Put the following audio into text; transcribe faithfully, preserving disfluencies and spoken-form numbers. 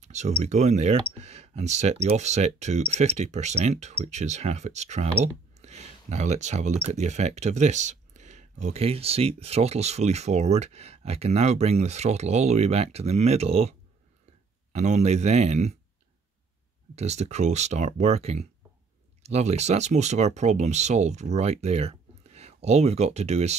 So if we go in there and set the offset to fifty percent, which is half its travel. Now let's have a look at the effect of this. Okay, see, throttle's fully forward. I can now bring the throttle all the way back to the middle, and only then does the crow start working. Lovely. So that's most of our problems solved right there. All we've got to do is